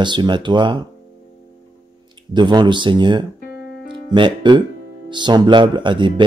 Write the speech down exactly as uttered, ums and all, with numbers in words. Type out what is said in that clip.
Blasphématoire devant le Seigneur, mais eux, semblables à des bêtes.